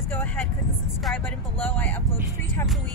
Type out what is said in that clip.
Go ahead, click the subscribe button below. I upload 3 times a week.